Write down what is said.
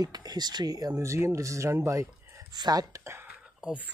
History Museum. This is run by FACT of